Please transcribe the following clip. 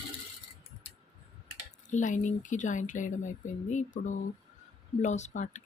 లైనింగ్కి జాయింట్లు వేయడం అయిపోయింది. ఇప్పుడు బ్లౌజ్ పార్ట్కి.